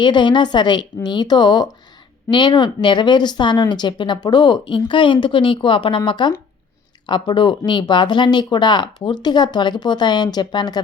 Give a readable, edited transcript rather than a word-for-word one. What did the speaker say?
ఏదైనా సరే నీతో నేను నెరవేరుస్తాను అని చెప్పినప్పుడు ఇంకా ఎందుకు నీకు అపనమ్మకం? అప్పుడు నీ బాధలన్నీ కూడా పూర్తిగా తొలగిపోతాయని చెప్పాను కదా.